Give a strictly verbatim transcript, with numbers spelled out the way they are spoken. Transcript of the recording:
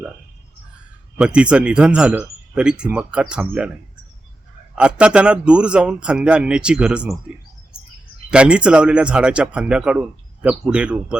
पतीचं निधन झालं तरी थिमक्का थांबल्या नाहीत. आत्ता त्यांना दूर जाऊन फांद्या आणण्याची गरज नव्हती. त्यांनीच लावलेल्या झाडाच्या फांद्या काढून त्या पुढे रोपं.